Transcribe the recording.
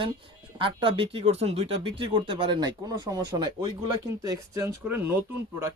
8টা বিক্রি করছেন, 2টা বিক্রি করতে পারেন নাই, কোনো সমস্যা নাই, ওইগুলা কিন্তু এক্সচেঞ্জ করে নতুন প্রোডাক্ট।